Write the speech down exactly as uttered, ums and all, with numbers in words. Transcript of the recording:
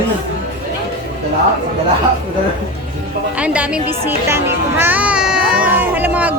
Ang daming bisita nito. Hi! Hello mga.